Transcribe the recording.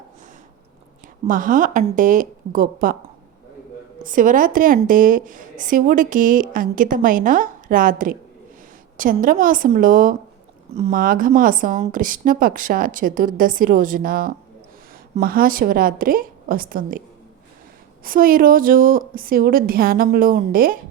మహా అంటే గొప్ప, శివరాత్రి అంటే శివుడికి అంకితమైన రాత్రి. చంద్రమాసంలో మాఘమాసం కృష్ణపక్ష చతుర్దశి రోజున మహాశివరాత్రి వస్తుంది. సో ఈరోజు శివుడు ధ్యానంలో ఉండే.